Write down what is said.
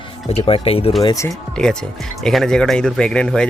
ওই যে কয়েকটা ইঁদুর রয়েছে, ঠিক আছে। এখানে যে কটা ইঁদুর প্রেগনেন্ট হয়ে।